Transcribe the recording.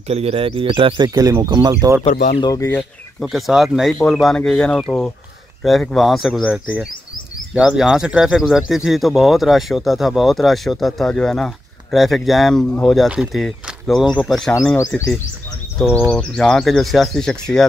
के लिए रह गई है, ट्रैफिक के लिए मुकम्मल तौर पर बंद हो गई है, क्योंकि साथ नई पुल बन गई है ना, तो ट्रैफिक वहाँ से गुजरती है। जब यहाँ से ट्रैफिक गुजरती थी तो बहुत रश होता था, बहुत रश होता था, जो है ना ट्रैफिक जैम हो जाती थी, लोगों को परेशानी होती थी। तो यहाँ के जो सियासी शख्सियत।